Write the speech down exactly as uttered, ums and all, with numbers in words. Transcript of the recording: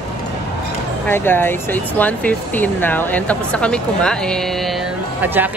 Hi guys, so it's one fifteen now and tapos na kami kumain. A-jacket.